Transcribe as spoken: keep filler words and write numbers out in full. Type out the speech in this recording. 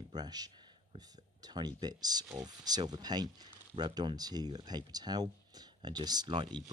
Brush with tiny bits of silver paint rubbed onto a paper towel and just lightly.